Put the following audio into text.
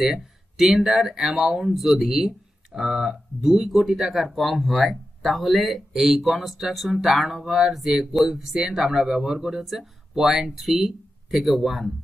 Tender amount যদি 2 কোটি টাকার কম হয়, তাহলে এই কনস্ট্রাকশন টার্নওভার যে কোএফিসিয়েন্ট আমরা ব্যবহার করি হচ্ছে 0.3 থেকে 1।